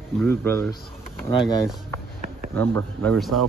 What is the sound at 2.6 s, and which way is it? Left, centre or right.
Speech, centre.